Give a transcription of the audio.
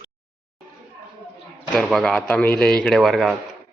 तर बघा, आता मी इले इकडे वर्गात.